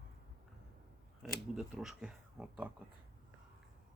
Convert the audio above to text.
Хай буде трошки отак от.